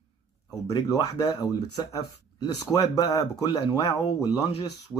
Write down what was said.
أو برجل واحدة أو اللي بتسقف، ال squat بقى بكل أنواعه وال lunges.